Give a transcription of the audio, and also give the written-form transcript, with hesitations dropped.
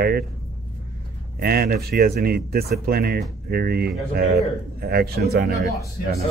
And if she has any disciplinary actions on her.